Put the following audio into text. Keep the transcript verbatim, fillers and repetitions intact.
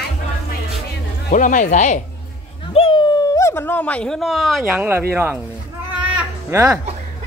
ผลไม้ใส่ บู๊ยมันนอใหม่ฮือนอหยังล่ะพี่น้องนี่ นะ